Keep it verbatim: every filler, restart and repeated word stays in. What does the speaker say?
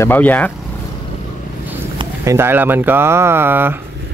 Báo giá. Hiện tại là mình có.